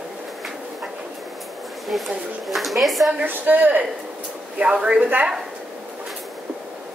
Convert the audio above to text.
Misunderstood. Misunderstood. Y'all agree with that?